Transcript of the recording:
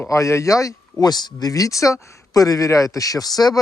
Ай-яй-яй, ось дивіться, перевіряйте ще в себе.